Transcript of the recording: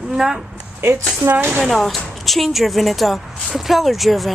It's not even a chain driven, it's a propeller driven.